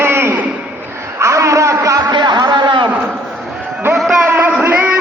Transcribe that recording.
আমরা কাকে হারালাম? গোটা মজলিস।